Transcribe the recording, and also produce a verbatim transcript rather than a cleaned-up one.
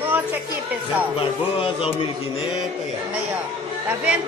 Monte aqui, pessoal. Zeco Barbosa, Almir Guineto, aí, ó. Aí, ó. Tá vendo?